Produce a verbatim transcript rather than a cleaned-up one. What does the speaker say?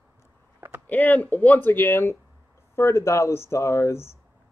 And once again, for the Dallas Stars,